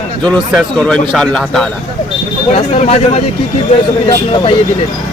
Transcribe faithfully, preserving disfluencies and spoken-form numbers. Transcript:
জুলুস শেষ করবো ইনশাআল্লাহ তাআলা। রাস্তার মাঝে মাঝে কি কি সুবিধা আপনারা পাইয়ে দিলেন?